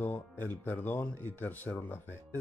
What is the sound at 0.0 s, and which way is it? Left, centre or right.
Speech, left.